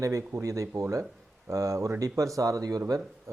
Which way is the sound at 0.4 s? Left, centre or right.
Right.